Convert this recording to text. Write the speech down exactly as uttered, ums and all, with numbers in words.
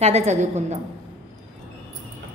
కథ చదువుకుందాం.